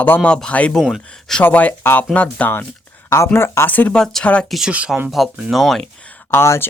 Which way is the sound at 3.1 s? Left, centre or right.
Left.